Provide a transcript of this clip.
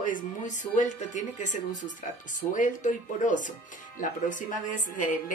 Es muy suelto, tiene que ser un sustrato suelto y poroso. La próxima vez.